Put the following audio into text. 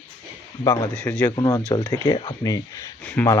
বাংলাদেশের যে কোনো অঞ্চল থেকে আপনি মালা।